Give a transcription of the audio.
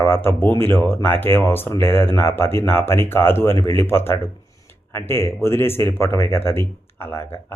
తర్వాత భూమిలో నాకేం అవసరం లేదు, అది నా పని కాదు అని వెళ్ళిపోతాడు. అంటే వదిలేసి వెళ్ళిపోవటమే కదా అది. అలాగా.